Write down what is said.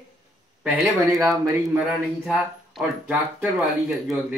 पहले बनेगा, मरीज मरा नहीं था, और डॉक्टर वाली जो।